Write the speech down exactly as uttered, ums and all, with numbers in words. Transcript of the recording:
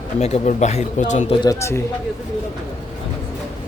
মেকআপের বাহির পর্যন্ত যাচ্ছি।